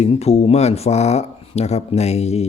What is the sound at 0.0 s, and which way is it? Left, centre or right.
Speech, left.